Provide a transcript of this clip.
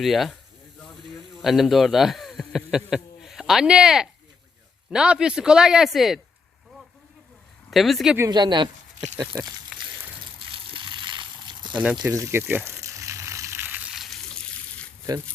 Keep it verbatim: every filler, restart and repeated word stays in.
Buraya. Annem de orada. Anne! Ne yapıyorsun? Kolay gelsin. Temizlik yapıyormuş annem. Annem temizlik yapıyor. Bakın.